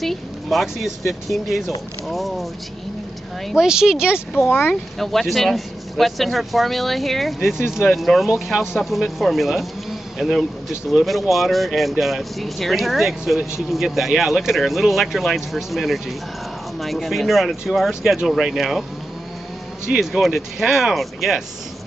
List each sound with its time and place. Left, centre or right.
0.0 s speech: centre
3.4 s speech: centre
4.5 s speech: left
4.9 s speech: centre
19.9 s speech: centre